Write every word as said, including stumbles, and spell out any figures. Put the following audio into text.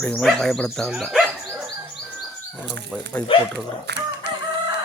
அப்படிங்கும்போது பயப்பட தேவையில்ல. ஒரு பைப் போட்டிருக்கிறோம்.